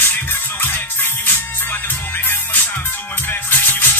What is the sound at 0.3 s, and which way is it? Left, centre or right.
Music, left.